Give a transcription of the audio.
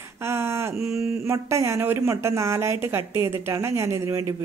മുട്ട ഞാൻ ഒരു മുട്ട നാലായിട്ട് കട്ട് ചെയ്തിട്ടാണ് ഞാൻ ഇതിനു വേണ്ടി.